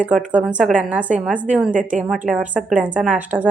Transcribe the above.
Cut करून सगळ्यांना सेमच देऊन देते. म्हटल्यावर सगळ्यांचा नाश्ता.